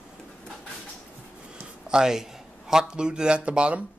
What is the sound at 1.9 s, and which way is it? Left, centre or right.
Speech, centre.